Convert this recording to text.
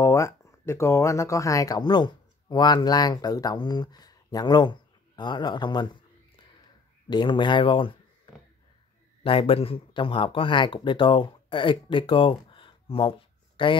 Á, Deco á, nó có hai cổng luôn, WAN LAN tự động nhận luôn. Đó, rất là thông minh. Điện là 12V. Đây bên trong hộp có hai cục Deco, một cái.